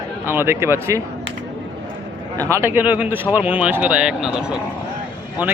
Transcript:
আমরা দেখতে পাচ্ছি হাটে কেন কিন্তু সবার মন মানসিকতা এক না দর্শক। অনেক।